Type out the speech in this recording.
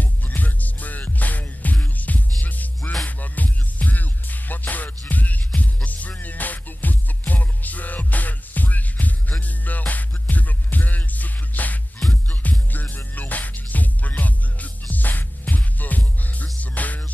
The next man, chrome wheels, shit's real, I know you feel my tragedy. A single mother with a problem child, daddy free. Hanging out, picking up games, sipping cheap liquor. Gaming the hoochies, hoping I can get to sleep with her. It's a man's